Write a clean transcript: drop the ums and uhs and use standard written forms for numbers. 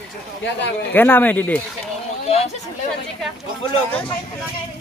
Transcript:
क्या नाम है दीदी?